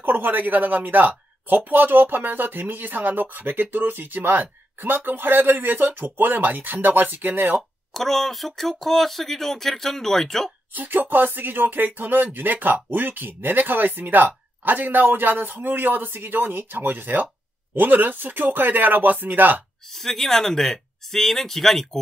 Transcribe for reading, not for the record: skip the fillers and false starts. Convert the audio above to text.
활약이 가능합니다. 버프와 조합하면서 데미지 상한도 가볍게 뚫을 수 있지만 그만큼 활약을 위해선 조건을 많이 탄다고 할 수 있겠네요. 그럼 수큐커 쓰기 좋은 캐릭터는 누가 있죠? 수큐커 쓰기 좋은 캐릭터는 유네카, 오유키, 네네카가 있습니다. 아직 나오지 않은 성요리와도 쓰기 좋으니 참고해주세요. 오늘은 수큐오카에 대해 알아보았습니다. 쓰긴 하는데 쓰이는 기간 있고.